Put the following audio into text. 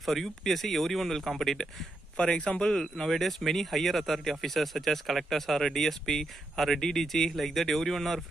For UPSC, everyone will compete. For example, nowadays many higher authority officers such as collectors or a DSP or a DDG, like that, everyone are